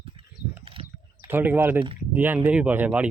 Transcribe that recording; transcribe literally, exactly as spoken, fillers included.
થોડીક વાર ધ્યાન દેવી પડશે વાડી.